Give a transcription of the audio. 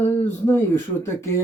Знаю, що таке.